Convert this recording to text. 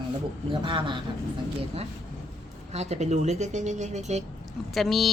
ระบุเนื้อผ้ามาครับ สังเกตนะ ผ้าจะเป็นรูเล็กๆๆๆๆ จะมี